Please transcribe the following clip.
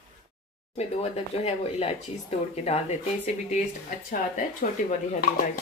इसमें 2 अदद जो है वो इलायची तोड़ के डाल देते हैं, इससे भी टेस्ट अच्छा आता है, छोटी वाली हरी इलायची।